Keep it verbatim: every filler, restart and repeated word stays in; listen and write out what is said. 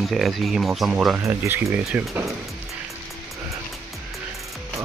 से ऐसी ही मौसम हो रहा है, जिसकी वजह से।